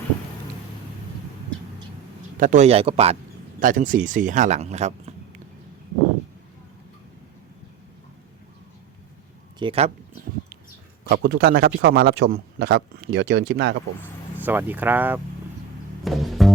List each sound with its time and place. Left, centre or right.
2.4 s speech: right
9.6 s speech: right
11.1 s speech: right
14.3 s speech: centre
16.0 s music: centre